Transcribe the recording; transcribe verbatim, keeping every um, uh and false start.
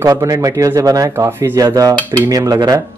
Carbonate material से बना है, काफ़ी ज़्यादा प्रीमियम लग रहा है।